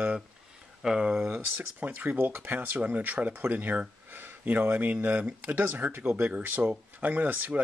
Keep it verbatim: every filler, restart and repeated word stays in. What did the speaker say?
Uh, six point three volt capacitor I'm gonna try to put in here. You know, I mean, um, it doesn't hurt to go bigger, so I'm gonna see what I